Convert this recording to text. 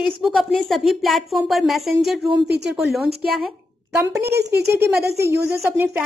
Facebook अपने सभी platform पर messenger room feature को लॉन्च किया है। कंपनी के इस फीचर की मदद से यूजर्स अपने।